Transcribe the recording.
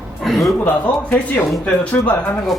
놀고 나서 3시에 오목대에서 출발하는 것.